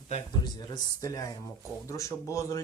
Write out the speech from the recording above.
Так, друзі, розстеляємо ковдру, щоб було зручно.